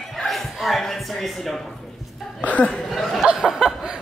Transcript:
All right, but seriously, don't talk to me.